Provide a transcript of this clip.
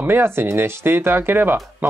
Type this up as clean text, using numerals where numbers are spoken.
目安にね、していただければ、